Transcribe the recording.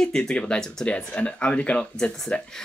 って言っとけば大丈夫。とりあえず、アメリカの Z 世代。